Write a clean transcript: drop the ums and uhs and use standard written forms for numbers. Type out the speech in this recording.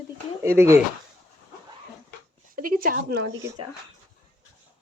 এদিকে। এদিকে চাপ না, ওদিকে চাপ।